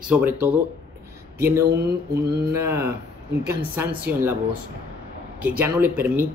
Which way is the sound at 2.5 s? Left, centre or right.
Centre.